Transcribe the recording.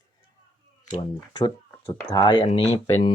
ส่วนชุดสุดท้ายอันนี้เป็น